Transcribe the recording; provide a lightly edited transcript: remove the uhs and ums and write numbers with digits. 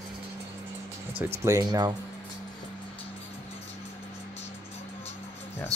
So it's playing now. Yeah,